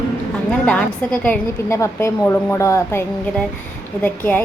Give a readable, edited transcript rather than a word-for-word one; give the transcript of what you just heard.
അങ്ങനെ ഡാൻസൊക്കെ കഴിഞ്ഞ് പിന്നെ പപ്പയും മോളും കൂടെ ഭയങ്കര ഇതൊക്കെയായി.